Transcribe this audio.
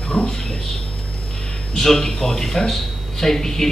Ruthless. Ζωτικότητας θα επιχειρήσει.